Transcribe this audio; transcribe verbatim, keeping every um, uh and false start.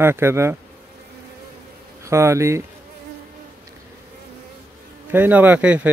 هكذا خالي، كي نرى كيف.